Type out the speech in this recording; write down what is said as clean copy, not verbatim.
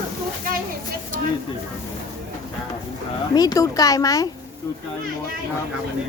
20ครับผมขอบคุณครับ มีตูดไก่ไหม ตูดไก่หมดครับวันนี้